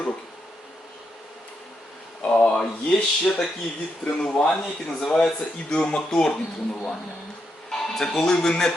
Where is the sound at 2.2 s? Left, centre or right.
Left.